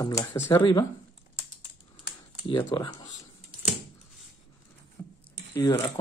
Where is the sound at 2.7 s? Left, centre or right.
Centre.